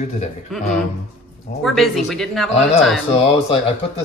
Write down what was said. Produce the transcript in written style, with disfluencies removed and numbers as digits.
Today. We're busy. We didn't have a lot of time. So I was like, I put this.